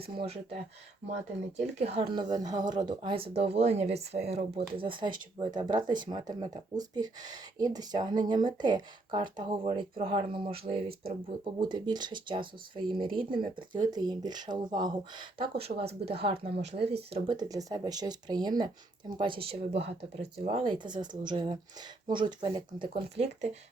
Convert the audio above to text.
Зможете мати не тільки гарну винагороду, а й задоволення від своєї роботи. За все, що будете братись, матимете успіх і досягнення мети. Карта говорить про гарну можливість побути більше часу зі своїми рідними, приділити їм більше увагу. Також у вас буде гарна можливість зробити для себе щось приємне, тим паче, що ви багато працювали і це заслужили. Можуть виникнути конфлікти.